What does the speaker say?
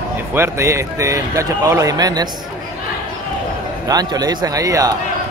Es fuerte este muchacho Pablo Jiménez. Rancho le dicen ahí a.